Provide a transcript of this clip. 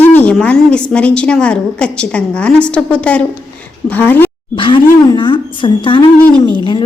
ఈ నియమాలను విస్మరించిన వారు ఖచ్చితంగా నష్టపోతారు. భార్య ఉన్న సంతానం లేని మేనల్లుడు.